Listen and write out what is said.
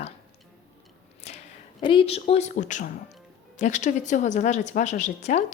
Річ ось у чому. Якщо від цього залежить ваше життя,